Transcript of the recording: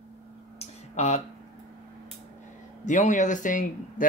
The only other thing that